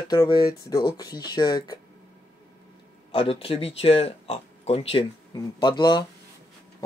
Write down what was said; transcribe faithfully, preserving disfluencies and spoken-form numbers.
Petrovic, do Okříšek a do Třebíče a končím. Padla.